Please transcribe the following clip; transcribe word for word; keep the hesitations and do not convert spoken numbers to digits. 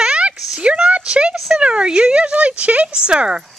Max, you're not chasing her. You usually chase her.